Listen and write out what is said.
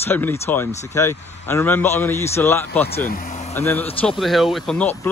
So many times, okay? And remember, I'm going to use the lap button. And then at the top of the hill, if I'm not